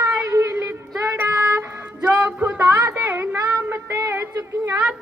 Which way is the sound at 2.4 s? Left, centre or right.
Right.